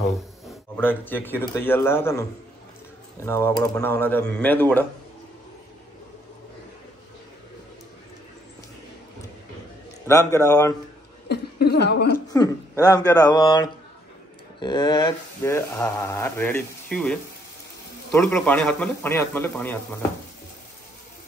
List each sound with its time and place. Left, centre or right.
0.0 s a man's voice: centre
3.3 s speech: centre
10.0 s speech: centre
11.2 s speech: left
12.3 s speech: centre